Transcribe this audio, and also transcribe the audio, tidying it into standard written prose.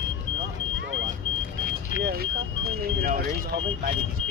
No, sure one. Yeah, he's You know what it is, probably? Maybe he's.